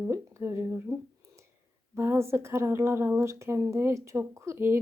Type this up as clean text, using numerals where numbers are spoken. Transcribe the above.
görüyorum. Bazı kararlar alırken de çok iyi.